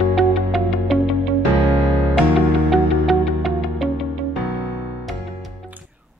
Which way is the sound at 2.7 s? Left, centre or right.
Centre.